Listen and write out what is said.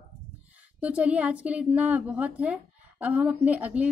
तो चलिए आज के लिए इतना बहुत है। अब हम अपने अगले